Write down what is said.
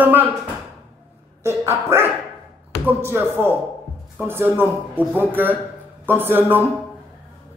Mal. Et après, comme tu es fort, comme c'est un homme au bon cœur, comme c'est un homme.